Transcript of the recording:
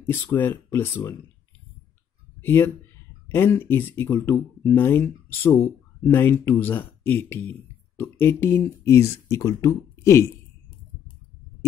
Square plus 1. Here n is equal to 9, so 9 2s are 18. So 18 is equal to A.